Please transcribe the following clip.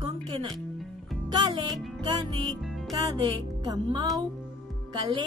Konkenay. Kale, kane, kade, ka maw, kale.